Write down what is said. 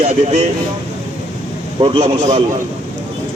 అతిథి కోరుట్ల మున్సిపల్.